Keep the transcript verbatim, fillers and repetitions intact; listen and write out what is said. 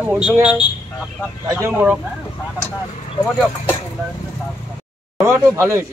মৰিছোঙে আৰু ৰাইজেও মৰক। হ'ব দিয়ক, ঘৰুৱাটো ভালেই হৈছে।